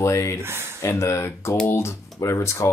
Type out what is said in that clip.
Blade and the gold, whatever it's called.